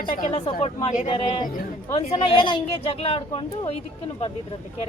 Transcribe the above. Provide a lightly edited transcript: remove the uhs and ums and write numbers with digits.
ಆಟಕ್ಕೆಲ್ಲ support ಮಾಡಿದ್ದಾರೆ. ಒಂದ್ಸಲ ಏನೋ ಹಿಂಗೆ ಜಗಳ ಆಡ್ಕೊಂಡು ಇದಕ್ಕೂ ಬಂದಿದ್ರಂತೆ ಕೆರೆ.